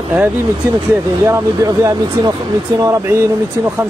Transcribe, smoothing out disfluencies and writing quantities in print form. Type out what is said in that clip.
هذه 230 اللي راهم يبيعوا فيها 200 240 و250.